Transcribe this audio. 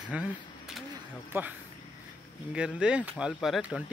அப்பா இங்கேருந்து வால்பாறை 20.